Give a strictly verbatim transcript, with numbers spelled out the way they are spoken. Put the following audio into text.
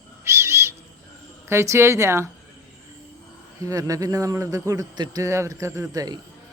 കഴിച്ചു കഴിഞ്ഞാ ഇവരുടെ പിന്നെ നമ്മളിത് കൊടുത്തിട്ട് അവർക്കത് ഇതായി.